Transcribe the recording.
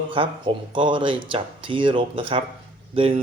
ครับผมก็เลยจับที่ลบนะครับ ดึง